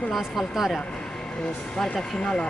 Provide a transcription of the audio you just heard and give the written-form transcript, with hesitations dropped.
La asfaltarea, partea finală.